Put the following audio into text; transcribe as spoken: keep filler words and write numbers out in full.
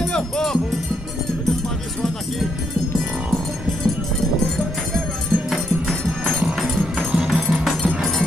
Meu povo, eu despacho aqui.